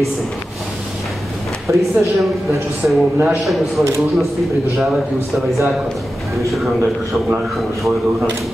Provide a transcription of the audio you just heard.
Prisežem da ću se u obnašanju svoje dužnosti pridržavati Ustava i zakona. Prisežem da ću se u obnašanju svoje dužnosti.